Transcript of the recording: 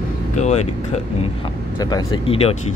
各位旅客您好，这班是167。